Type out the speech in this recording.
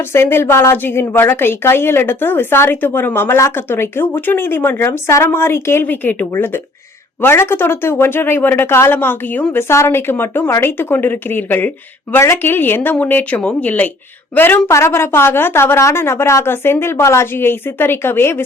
செந்தில் பாலாஜியின் வழக்கை கையில் எடுத்து விசாரித்து வரும் அமலாக்கத்துறைக்கு உச்சநீதிமன்றம் சரமாரி கேள்வி கேட்டுள்ளது. வழக்கு தொடுத்து 1.5 வருட காலமாகியும் விசாரணைக்கு மட்டும் அழைத்துக் கொண்டிருக்கிறீர்கள். வழக்கில் எந்த முன்னேற்றமும் இல்லை. வெறும் பரபரப்பாக தவறான நபராக செந்தில் பாலாஜியை சித்தரிக்கவே.